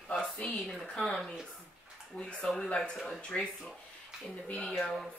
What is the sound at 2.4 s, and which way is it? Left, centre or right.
Speech, centre.